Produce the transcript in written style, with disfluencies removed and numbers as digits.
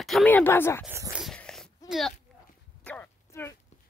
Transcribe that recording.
Come here, Buzzer.